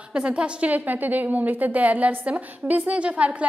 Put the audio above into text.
Məsələn, təşkil etməkdə deyək ümumilikdə dəyərlər sistemi. Biz necə fərqləndirik?